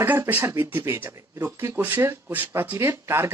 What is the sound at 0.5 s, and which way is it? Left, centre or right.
Speech, right.